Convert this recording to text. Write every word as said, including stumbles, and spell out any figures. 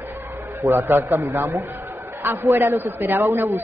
Por acá caminamos. Afuera los esperaba una